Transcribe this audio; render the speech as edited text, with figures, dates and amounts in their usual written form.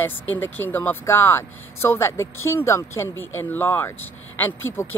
In the kingdom of God, so that the kingdom can be enlarged and people can